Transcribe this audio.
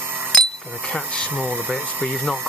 Going to catch smaller bits, but you've not